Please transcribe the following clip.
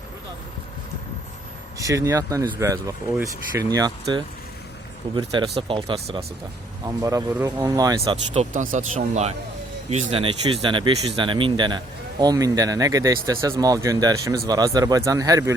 Şirniyyatla üzbəüz bax, o şirniyyatdır. Bu bir tərəfsə paltar sırasıdır. Ambara vururuq, onlayn satış, topdan satış onlayn. 100 dənə, 200 dənə, 500 dənə, 1000 dənə, 10.000 dənə, nə qədər istəsəz mal göndərişimiz var. Azərbaycanın hər bölgəsinə.